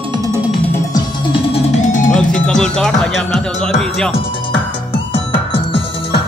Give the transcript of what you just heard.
Vâng, xin cảm ơn các bác và anh em đã theo dõi video.